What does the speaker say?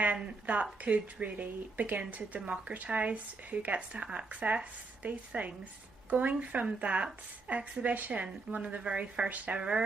Then that could really begin to democratise who gets to access these things. Going from that exhibition, one of the very first ever